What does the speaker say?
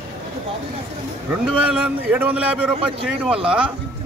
2750 రూపాయలు చేయడం వల్ల.